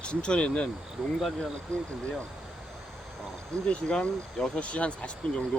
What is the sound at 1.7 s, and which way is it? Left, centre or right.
Speech, left.